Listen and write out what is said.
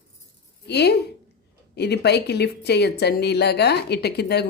ఇది పైకి లిఫ్ట్ చేయొచ్చండి ఇలాగా ఇట కింద.